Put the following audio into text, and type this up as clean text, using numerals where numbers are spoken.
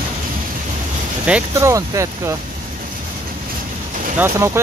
Vectron, cred că. Dar o să mă.